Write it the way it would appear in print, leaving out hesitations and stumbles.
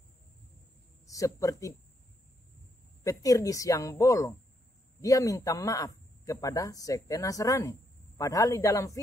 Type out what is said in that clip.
Seperti petir di siang bolong, dia minta maaf kepada sekte Nasrani. Padahal di dalam